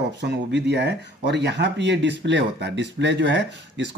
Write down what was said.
Option वो भी दिया है। और यहाँ पे ये डिस्प्ले होता है, डिस्प्ले जो है इसको।